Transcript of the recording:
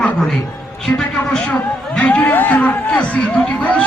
গোলে। সেটাকে অবশ্য নাইজেরিয়ান খেলোয়াড় কেসি দুটি গোল।